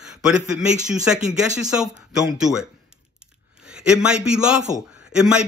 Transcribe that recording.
But if it makes you second guess yourself, don't do it. It might be lawful. It might